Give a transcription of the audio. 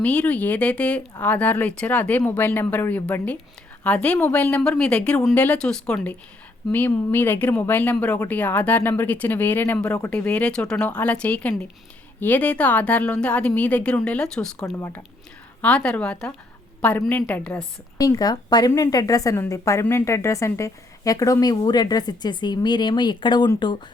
మీరు ఏదైతే ఆధార్లో ఇచ్చారో అదే మొబైల్ నెంబర్ ఇవ్వండి. అదే మొబైల్ నెంబర్ మీ దగ్గర ఉండేలా చూసుకోండి. మీ మీ దగ్గర మొబైల్ నెంబర్ ఒకటి, ఆధార్ నెంబర్కి ఇచ్చిన వేరే నెంబర్ ఒకటి వేరే చోటనో అలా చేయకండి. ఏదైతే ఆధార్లో ఉందో అది మీ దగ్గర ఉండేలా చూసుకోండి అన్నమాట. ఆ తర్వాత పర్మనెంట్ అడ్రస్. ఇంకా పర్మనెంట్ అడ్రస్ అని ఉంది. పర్మనెంట్ అడ్రస్ అంటే ఎక్కడో మీ ఊరు అడ్రస్ ఇచ్చేసి మీరేమో ఇక్కడ ఉంటూ.